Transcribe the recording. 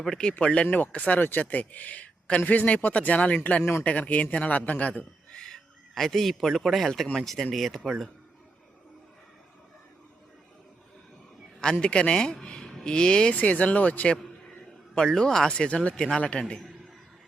ఇప్పటికీ ఈ పళ్ళన్నీ ఒక్కసారి వచ్చేస్తాయి. కన్ఫ్యూజన్ అయిపోతారు జనాలు, ఇంట్లో అన్నీ ఉంటాయి కనుక ఏం తినాలో అర్థం కాదు. అయితే ఈ పళ్ళు కూడా హెల్త్కి మంచిదండి, ఈత పళ్ళు. అందుకనే ఏ సీజన్లో వచ్చే పళ్ళు ఆ సీజన్లో తినాలటండి.